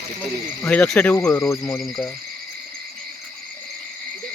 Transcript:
हे लक्ष ठेवू होय रोज मग तुमका.